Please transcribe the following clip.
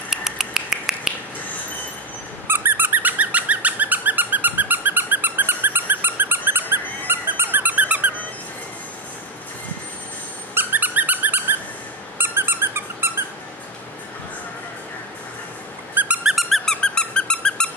(no speech)